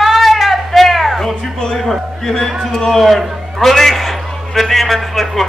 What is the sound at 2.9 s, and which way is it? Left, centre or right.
A man's voice, centre.